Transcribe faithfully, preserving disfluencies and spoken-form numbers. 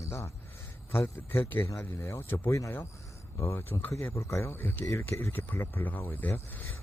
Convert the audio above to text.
태극기가 휘날리네요. 저 보이나요? 어, 좀 크게 해볼까요? 이렇게, 이렇게, 이렇게 펄럭펄럭 하고 있네요.